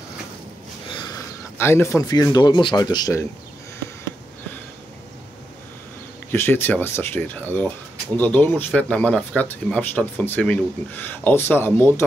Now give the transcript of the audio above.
Eine von vielen Dolmusch-Haltestellen. Hier steht es ja, was da steht. Also unser Dolmusch fährt nach Manavgat im Abstand von 10 Minuten. Außer am Montag.